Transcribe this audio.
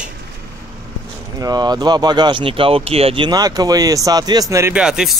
Два багажника, окей, одинаковые. Соответственно, ребят, и все.